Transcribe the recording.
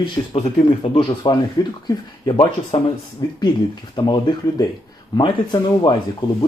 Більшість позитивних та дуже схвальних відгуків я бачив саме від підлітків та молодих людей. Майте це на увазі, коли будете.